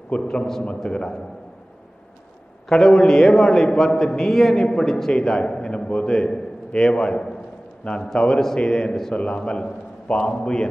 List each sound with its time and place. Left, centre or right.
0.1 s a man's voice: centre
2.7 s a man's voice: centre